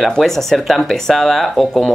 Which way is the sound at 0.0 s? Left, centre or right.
Centre.